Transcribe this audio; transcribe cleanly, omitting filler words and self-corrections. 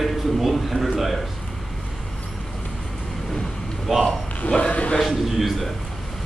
Networks with more than 100 layers. Wow. What application did you use there?